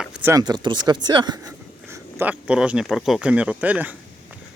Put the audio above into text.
В центр Трускавця. Так, порожня парковка Міротеля.